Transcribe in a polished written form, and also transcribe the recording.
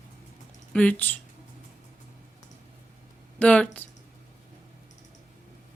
3, 4.